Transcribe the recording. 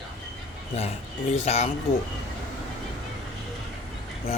นะมีสามกุ นะ